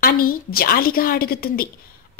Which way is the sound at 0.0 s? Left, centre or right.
Left.